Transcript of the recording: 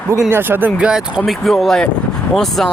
Bugün yaşadığım gayet komik bir olay. Onu size.